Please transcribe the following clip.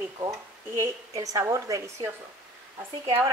Rico y el sabor delicioso. Así que ahora